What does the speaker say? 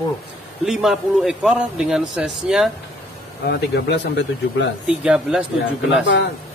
50 ekor dengan size-nya 13 sampai 17. 13 17. Ya, kenapa?